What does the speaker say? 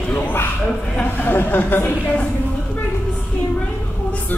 Okay. So you guys are going to look right at this camera and hold it.